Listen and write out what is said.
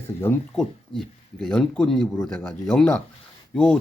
연꽃잎, 그러니까 연꽃잎으로 돼가지고 영락 요.